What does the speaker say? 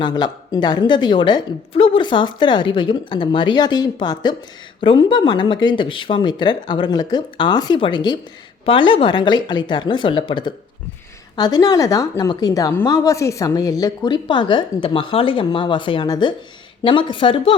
சொன்னாங்களாம். இந்த அருந்ததியோட இவ்வளோ ஒரு சாஸ்திர அறிவையும் அந்த மரியாதையும் பார்த்து ரொம்ப மனமகிழ்ந்த விஸ்வாமித்திரர் அவர்களுக்கு ஆசி வழங்கி பல வரங்களை அளித்தார்னு சொல்லப்படுது. அதனால தான் நமக்கு இந்த அமாவாசை சமையலில் குறிப்பாக இந்த மகாலய அமாவாசையானது நமக்கு சர்வ